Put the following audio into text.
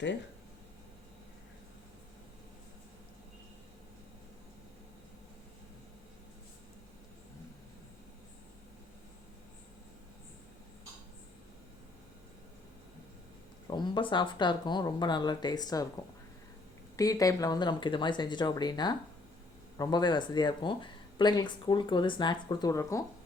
ரொம்ப சாஃப்டாக இருக்கும், ரொம்ப நல்லா டேஸ்ட்டாக இருக்கும். டீ டைமில் வந்து நமக்கு இது மாதிரி செஞ்சிட்டோம் அப்படின்னா ரொம்பவே வசதியாக இருக்கும். பிள்ளைங்களுக்கு ஸ்கூலுக்கு வந்து ஸ்நாக்ஸ் கொடுத்து விட்றக்கும்.